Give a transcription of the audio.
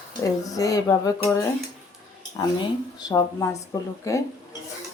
এই যে এভাবে করে আমি সব মাছগুলোকে।